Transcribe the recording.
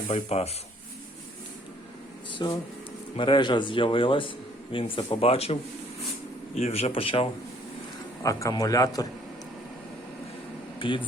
Байпас. Все, мережа з'явилась, він це побачив і вже почав акумулятор.